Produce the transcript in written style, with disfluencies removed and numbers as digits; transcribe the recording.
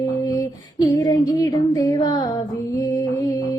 இறங்கிடும் தேவாவியே.